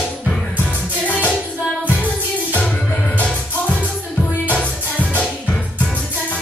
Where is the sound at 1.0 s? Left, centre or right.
Left.